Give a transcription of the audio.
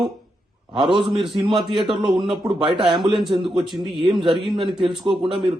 ఆ రోజు మీరు సినిమా థియేటర్లో ఉన్నప్పుడు బయట అంబులెన్స్ ఎందుకు వచ్చింది, ఏం జరిగిందని తెలుసుకోకుండా మీరు